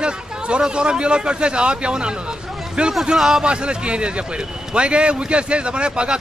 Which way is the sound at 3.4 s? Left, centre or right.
Right.